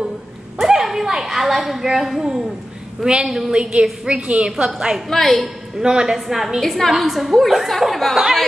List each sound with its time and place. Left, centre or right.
0.6 s a woman's voice: centre
5.1 s a woman's voice: centre
5.8 s a woman's voice: centre